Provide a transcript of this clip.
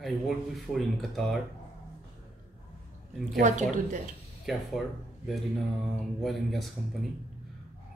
I worked before in Qatar. In What you do there? Kafar, there in a oil and gas company.